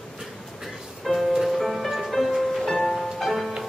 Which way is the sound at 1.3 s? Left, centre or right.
Centre.